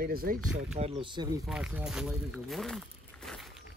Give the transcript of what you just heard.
Litres each, so a total of 75,000 litres of water.